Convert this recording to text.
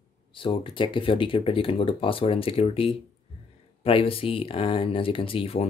So to check if you're decrypted, you can go to password and security, privacy, and as you can see, phone